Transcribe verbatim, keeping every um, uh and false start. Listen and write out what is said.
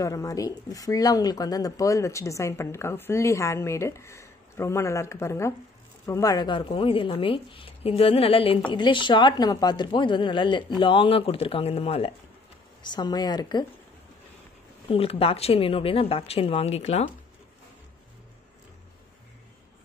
வர மாதிரி இது ஃபுல்லாக உங்களுக்கு வந்து அந்த பேர்ல் வச்சு டிசைன் பண்ணியிருக்காங்க. Fully handmade. ரொம்ப நல்லாயிருக்கு பாருங்கள். ரொம்ப அழகாக இருக்கும் இது எல்லாமே. இது வந்து நல்லா லென்த். இதிலே ஷார்ட் நம்ம பார்த்துருப்போம். இது வந்து நல்லா லாங்காக கொடுத்துருக்காங்க இந்த மாலை. செம்மையாக இருக்குது. உங்களுக்கு பேக் செயின் வேணும் அப்படின்னா பேக் செயின் வாங்கிக்கலாம்.